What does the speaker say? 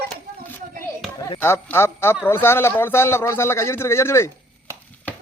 Up up up. പ്രോത്സാഹനമല്ല, പ്രോത്സാഹനമല്ല, പ്രോത്സാഹനമല്ല. കൈയടിച്ചിട്ട്, കൈയടിച്ചിട്ടേ.